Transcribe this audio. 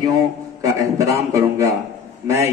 का एहतराम करूंगा। मैं।